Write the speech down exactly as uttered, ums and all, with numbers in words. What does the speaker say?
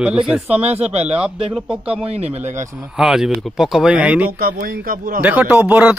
लेकिन समय से पहले आप देख लो, पक्का बोइंग नहीं मिलेगा इसमें। हाँ जी बिल्कुल, पक्का बोइंग है ही नहीं। पक्का बोइंग का पूरा देखो टॉप बोरर।